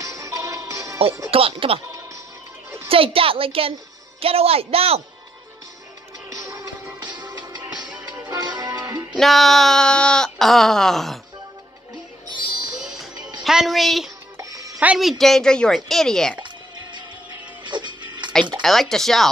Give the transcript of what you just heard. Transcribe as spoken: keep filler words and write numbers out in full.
Oh, come on, come on. Take that, Lincoln. Get away, now. No. Uh. Henry. Henry Danger, you're an idiot. I, I like the shell.